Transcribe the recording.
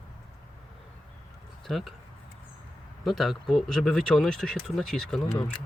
Tak? No tak, bo żeby wyciągnąć, to się tu naciska, no dobrze.